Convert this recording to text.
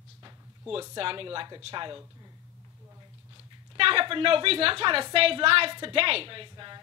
Who is sounding like a child. Out here for no reason. I'm trying to save lives today. Praise God.